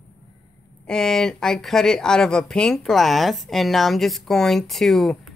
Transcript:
And I cut it out of a pink glass, and now I'm just going to